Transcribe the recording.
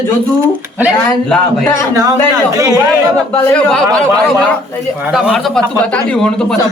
જોતું. અરે. લા ભાઈ. લઈ લો. એ, ઉભા રહો, ઉભા રહો, ઉભા રહો. તમારે તો પત્તું બતાવી દેવાનું તો પત્તું.